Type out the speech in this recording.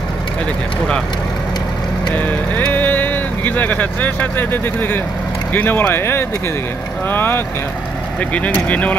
ये देखिए पूरा गिर जाएगा शायद से, देखिए देखिए गिरने वाला है, देखिए देखिए गिरने वाला।